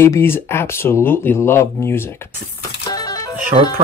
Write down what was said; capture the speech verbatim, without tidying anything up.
Babies absolutely love music. Short.